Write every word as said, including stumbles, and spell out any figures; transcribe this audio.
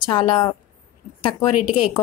చాలా తక్కువ రేటుకే ఎక్కువ.